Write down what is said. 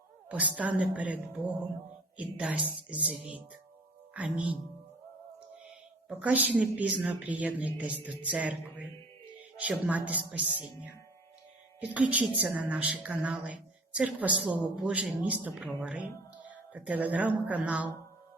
Постане перед Богом і дасть звіт. Амінь. Поки ще не пізно, приєднуйтесь до церкви, щоб мати спасіння. Підключіться на наші канали Церква Слово Боже, місто Бровари та телеграм-канал.